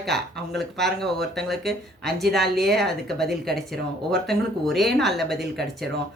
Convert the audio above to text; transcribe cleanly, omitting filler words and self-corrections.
அவங்களுக்கு பாருங்கள், ஒவ்வொருத்தங்களுக்கு 5 நாள்லேயே அதுக்கு பதில் கிடச்சிரும், ஒவ்வொருத்தங்களுக்கு ஒரே நாளில் பதில் கிடச்சிரும்.